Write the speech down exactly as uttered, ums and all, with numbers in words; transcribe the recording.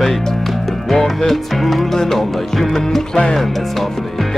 With warheads ruling on the human clan, it's awfully.